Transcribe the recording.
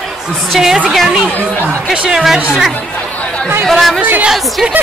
She isn't getting any because she didn't register. But I'm a yesterday.